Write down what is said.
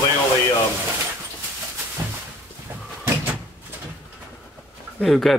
They only, We've got